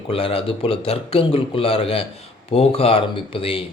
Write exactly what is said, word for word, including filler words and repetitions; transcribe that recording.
அதுபோல் தர்க்கங்களுக்குள்ளாக போக ஆரம்பிப்பதை.